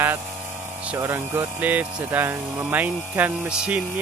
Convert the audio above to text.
Seorang Gottlieb sedang memainkan mesinnya.